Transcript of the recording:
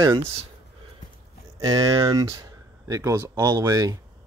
Fence, and it goes all the way.